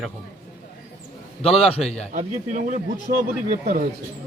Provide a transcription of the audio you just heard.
এরকম দলদাস হয়ে যায়। আজকে তৃণমূলের বুথ সভাপতি গ্রেপ্তার হয়েছে।